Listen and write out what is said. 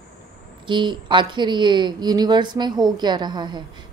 कि आखिर ये यूनिवर्स में हो क्या रहा है।